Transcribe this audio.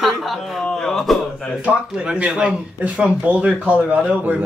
Yo. Chocolate is from Boulder, Colorado, where